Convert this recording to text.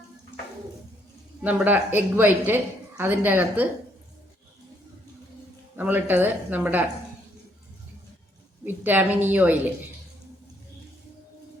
നമ്മുടെ egg white, അതിന്റെ അകത്ത് നമ്മളിട്ടത് നമ്മുടെ vitamin E oil.